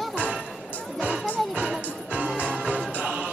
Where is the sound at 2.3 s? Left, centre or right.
Right.